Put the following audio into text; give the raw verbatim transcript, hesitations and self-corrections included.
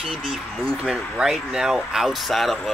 T D movement right now outside of